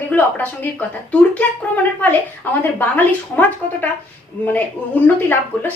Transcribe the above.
এগুলো অপ্রাসঙ্গিক কথা। তুর্কি আক্রমণের ফলে আমাদের বাঙালি সমাজ কতটা মানে উন্নতি লাভ করলো।